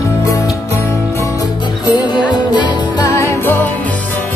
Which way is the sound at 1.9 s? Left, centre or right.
Left.